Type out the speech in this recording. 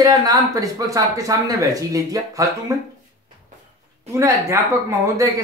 मेरा नाम प्रिंसिपल साहब के सामने वैसे ही ले दिया फालतू में। तूने अध्यापक महोदय के।